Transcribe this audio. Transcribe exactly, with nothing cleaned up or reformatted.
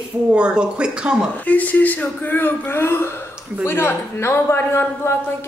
For a quick come up. It's just your girl, bro. We But yeah. don't nobody on the block like.